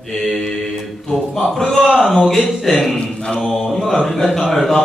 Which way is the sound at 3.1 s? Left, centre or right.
Left.